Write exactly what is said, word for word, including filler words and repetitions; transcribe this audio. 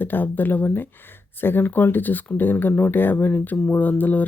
Top ధరలు ఉన్నాయి. Second quality చూసుకుంటే కనుక నూట యాభై నుంచి మూడు వందల వరకు.